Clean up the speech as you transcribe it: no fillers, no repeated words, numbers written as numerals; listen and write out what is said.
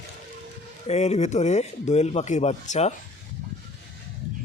এর ভেতরে দোয়েল পাখির বাচ্চা।